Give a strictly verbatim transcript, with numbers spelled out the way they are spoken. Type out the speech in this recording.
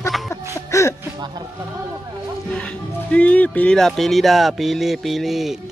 Pili na, pili na, pili, pili.